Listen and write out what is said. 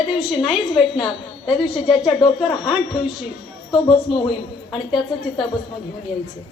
दिवशी नाहीच भेटणार, त्या दिवशी ज्याच्या डोक्यावर हात ठेवशील तो भस्म होईल आणि त्याचं चिताभस्म घेऊन यायचं.